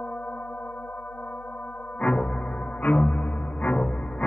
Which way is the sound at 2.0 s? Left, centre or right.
Left.